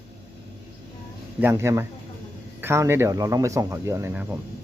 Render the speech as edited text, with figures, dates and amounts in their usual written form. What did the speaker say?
ยังใช่ไหม ข้าวเนี่ยเดี๋ยวเราต้องไปส่งเขาเยอะเลยนะครับผม